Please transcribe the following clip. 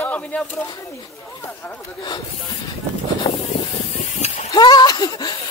Kami ni Abram dun eh.